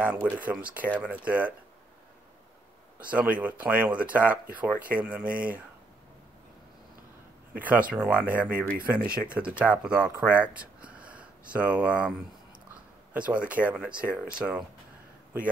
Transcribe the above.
Widdicombe's cabinet that somebody was playing with the top before it came to me. The customer wanted to have me refinish it because the top was all cracked. So that's why the cabinet's here. So we